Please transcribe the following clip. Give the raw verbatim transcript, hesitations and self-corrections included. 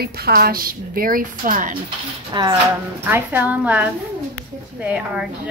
Posh, very fun. Um, I fell in love. They are